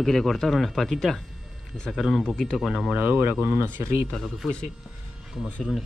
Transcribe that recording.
Que le cortaron las patitas, le sacaron un poquito con la moradora, con una sierrita, lo que fuese, como hacer un